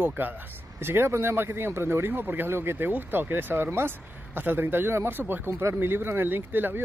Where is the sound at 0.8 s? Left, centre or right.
Right.